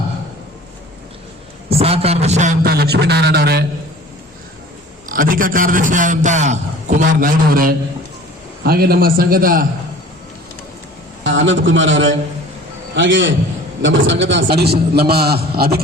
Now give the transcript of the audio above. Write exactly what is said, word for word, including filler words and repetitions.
ಸಹ ಕಾರ್ಯದರ್ಶಿ ಆದಂತ ಲಕ್ಷ್ಮೀನಾರಾಯಣ ಅವರೇ, ಅಧಿಕ ಕಾರ್ಯದರ್ಶಿ ಆದಂತ ಕುಮಾರ್ ನಾಯ್ಡು ಅವರೇ, ಹಾಗೆ ನಮ್ಮ ಸಂಘದ ಆನಂದ್ ಕುಮಾರ್ ಅವರೇ, ಹಾಗೆ ನಮ್ಮ ಸಂಘದ ಸದಸ್ಯ ನಮ್ಮ ಅಧಿಕ.